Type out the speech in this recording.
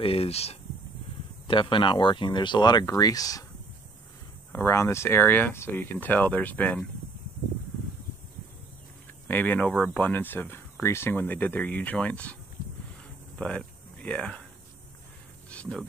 Is definitely not working. There's a lot of grease around this area, so you can tell there's been maybe an overabundance of greasing when they did their U-joints. But yeah, it's no